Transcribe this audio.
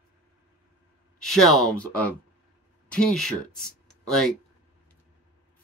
shelves of t-shirts. Like,